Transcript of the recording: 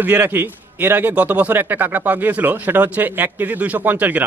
দিয়ে রাখি, এর আগে গত বছর একটা কাঁকড়া পাওয়া গিয়েছিল, সেটা হচ্ছে 1 কেজি 250 গ্রাম।